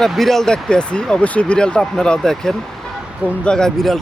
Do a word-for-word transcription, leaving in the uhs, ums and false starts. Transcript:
বিড়াল দেখতে আছি, অবশ্যই বিড়ালটা আপনারাও দেখেন কোন জায়গায় বিড়াল।